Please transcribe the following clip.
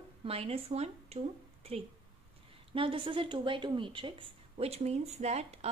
minus 1, 2, 3. Now this is a 2 by 2 matrix, which means that